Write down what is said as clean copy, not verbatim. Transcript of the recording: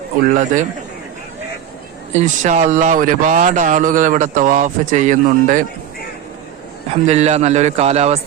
ഉള്ളത്. ഇൻഷാ അല്ലാഹ് ഒരുപാട് ആളുകൾ ഇവിടെ തവാഫ് ചെയ്യുന്നുണ്ട്. അൽഹംദുലില്ലാഹ്, നല്ലൊരു കാലാവസ്ഥ.